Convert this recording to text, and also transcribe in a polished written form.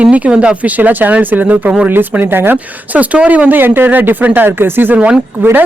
இன்னைக்கு வந்து அஃபிஷியலாக சேனல்ஸ்லேருந்து ப்ரோமோ ரிலீஸ் பண்ணிட்டாங்க. ஸோ ஸ்டோரி வந்து என்டையராக டிஃப்ரெண்ட்டாக இருக்குது. சீசன் 1 விட.